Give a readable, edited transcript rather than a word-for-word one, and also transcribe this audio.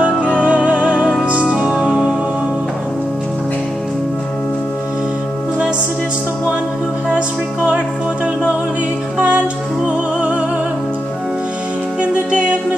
Against you. Blessed is the one who has regard for the lowly and poor. In the day of